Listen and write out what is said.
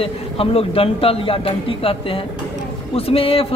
हम लोग डंटल या डंटी कहते हैं, उसमें एफ।